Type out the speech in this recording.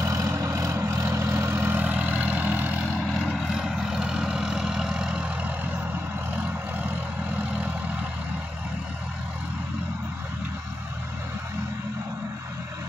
(no speech)